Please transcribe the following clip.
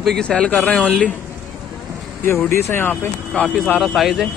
रुपये की सेल कर रहे हैं ओनली। ये हुडीज है यहाँ पे, काफ़ी सारा साइज है।